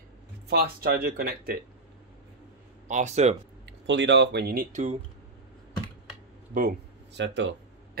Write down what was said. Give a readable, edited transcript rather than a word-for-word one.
Fast charger connected. Awesome. Pull it off when you need to. Boom. Settle.